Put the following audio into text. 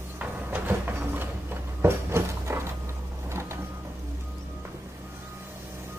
(no speech)